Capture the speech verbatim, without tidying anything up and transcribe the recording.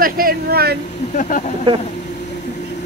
A hit and run.